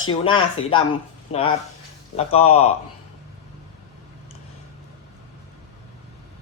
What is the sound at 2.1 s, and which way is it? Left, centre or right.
Speech, centre.